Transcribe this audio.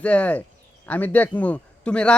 আমি দেখমু তুমি।